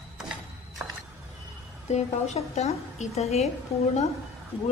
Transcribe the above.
तुम्ही पाहू शकता इथं हे पूर्ण गूळ.